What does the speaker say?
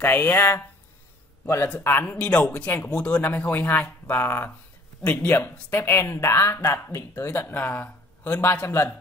Cái gọi là dự án đi đầu cái trend của Move to Earn năm 2022 và đỉnh điểm STEPN đã đạt đỉnh tới tận hơn 300 lần.